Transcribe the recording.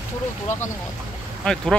도로 돌아가는 것 같은데. 아니, 돌아.